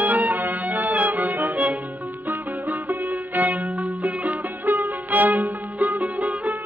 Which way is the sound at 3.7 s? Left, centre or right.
Right.